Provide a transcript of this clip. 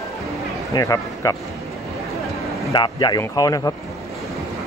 เนี่ยครับกับ ดาบใหญ่ของเขานะครับ